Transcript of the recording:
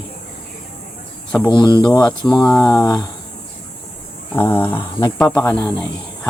Sa buong mundo at sa mga nagpapakananay.